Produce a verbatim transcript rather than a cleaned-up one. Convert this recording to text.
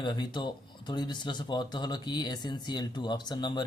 ব্যবহৃত তড়িৎ বিশ্লেষক পদার্থ হলো কি? S N C L two, option number.